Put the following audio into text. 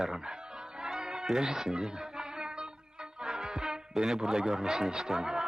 Ver ona. Verirsin değil mi? Beni burada görmesini istemiyorum.